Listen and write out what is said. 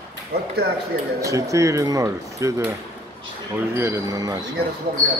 Вот так, Федя. 4-0. Федя уверенно начал. Не расслабляться.